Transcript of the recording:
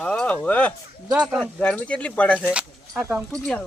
હવે જો ગરમી કેટલી પડે છે. આ કંકુતરી.